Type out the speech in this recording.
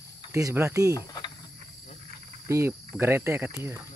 Ti sebelah ti. Ti geretek kati.